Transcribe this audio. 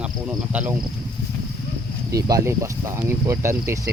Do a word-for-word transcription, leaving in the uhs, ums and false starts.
Puno ng talong. Di bali, basta ang importante.